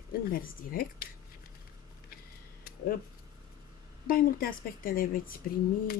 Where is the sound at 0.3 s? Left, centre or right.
Left.